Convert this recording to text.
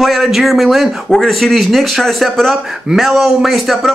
Play out of Jeremy Lin. We're going to see these Knicks try to step it up. Melo may step it up.